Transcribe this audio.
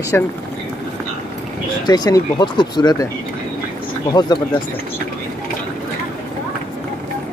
Station ही बहुत खूबसूरत है, बहुत ज़बरदस्त है।